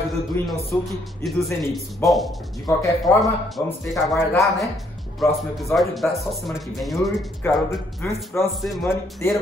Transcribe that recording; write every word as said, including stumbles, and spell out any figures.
Ajuda do Inosuke e do Zenitsu. Bom, de qualquer forma, vamos ter que aguardar, né? O próximo episódio da só semana que vem. Ui, cara, eu tô esperando a semana inteira.